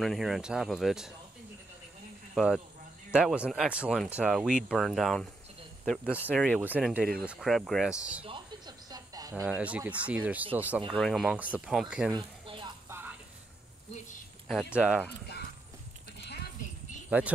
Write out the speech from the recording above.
In here on top of it, but that was an excellent weed burn down. This area was inundated with crabgrass. As you can see, there's still some growing amongst the pumpkin. I